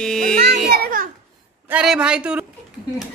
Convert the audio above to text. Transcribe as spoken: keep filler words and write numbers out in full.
अरे भाई तू।